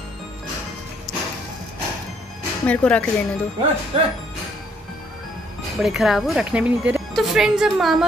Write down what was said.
मेरे को रख देने दो, बड़े खराब हो, रखने भी नहीं दे रहे। तो फ्रेंड्स अब मामा।